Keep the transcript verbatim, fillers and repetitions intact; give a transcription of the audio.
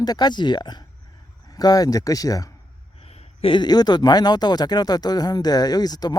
데까지가 이제 끝이야. 이것도 많이 나왔다고 작게 나왔다고 또 하는데 여기서 또.